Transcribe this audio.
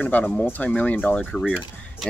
About a multi-million-dollar career.